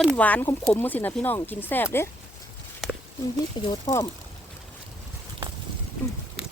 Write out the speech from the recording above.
หวานขมๆ จั่งซี้นะพี่น้อง กินแซ่บเด้ มีประโยชน์พร้อม